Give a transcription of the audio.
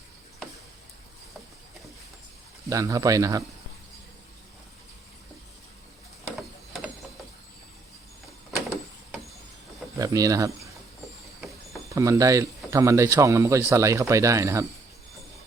ดันเข้าไปนะครับ แบบนี้นะครับ ถ้ามันได้ช่องแล้วมันก็จะสไลด์เข้าไปได้นะครับ